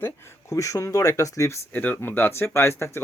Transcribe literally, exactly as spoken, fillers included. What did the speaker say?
খুবই সুন্দর একটা স্লিভস এটার মধ্যে আছে। প্রাইস থাকছে।